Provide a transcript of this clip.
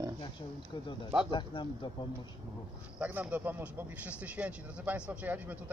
Ja chciałbym tylko dodać, Bardzo tak nam dopomóż Bóg. Tak nam dopomóż Bóg i wszyscy święci. Drodzy Państwo, przyjechaliśmy tutaj.